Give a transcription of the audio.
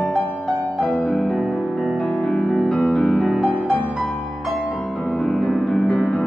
(no speech)